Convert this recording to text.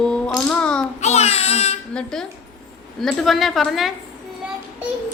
ആണോ? എന്നിട്ട് പൊന്നെ പറഞ്ഞേ.